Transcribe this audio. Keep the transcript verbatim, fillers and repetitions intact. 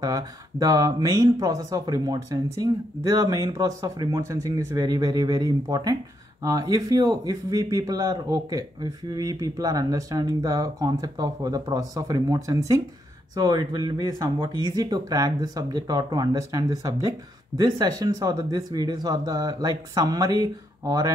Uh, the main process of remote sensing. The main process of remote sensing is very, very, very important. Uh, if you, if we people are okay, if we people are understanding the concept of uh, the process of remote sensing, so it will be somewhat easy to crack this subject or to understand this subject. These sessions or the this videos are the like summary or